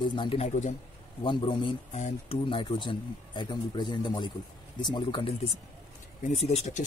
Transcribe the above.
There is 19 hydrogen, 1 bromine and 2 nitrogen atom will present in the molecule. This molecule contains this. When you see the structure.